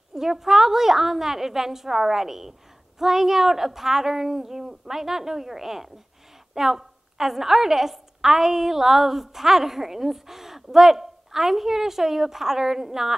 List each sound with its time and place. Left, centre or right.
0.1 s a woman's voice: centre